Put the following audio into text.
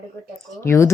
యూదు.